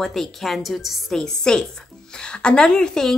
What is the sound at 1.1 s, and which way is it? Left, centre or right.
Speech, centre.